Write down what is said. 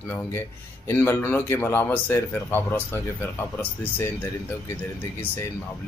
में होंगे। इन मलूनों की मलामत से, इन फ़िरका परस्तों की फ़िरका परस्ती से, इन दरिंदों की दरिंदगी से, इन।